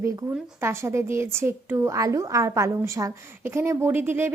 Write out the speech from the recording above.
বেগুন, তার সাথে দিয়েছে একটু আলু আর পালং শাক। এখানে বড়ি দিলে।